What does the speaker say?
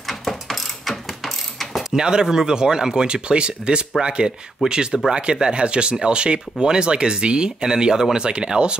Now that I've removed the horn, I'm going to place this bracket, which is the bracket that has just an L shape. One is like a Z, and then the other one is like an L. So